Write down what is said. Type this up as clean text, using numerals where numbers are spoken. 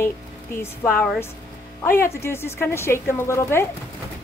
These flowers. All you have to do is just kind of shake them a little bit.